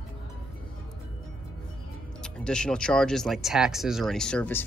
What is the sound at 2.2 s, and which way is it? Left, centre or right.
Speech, centre.